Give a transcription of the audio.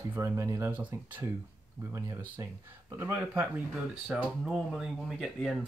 Very many of those, I think two we've only ever seen. But the Rotopax rebuild itself, normally when we get the end